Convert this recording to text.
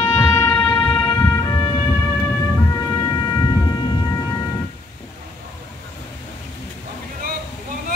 (no speech)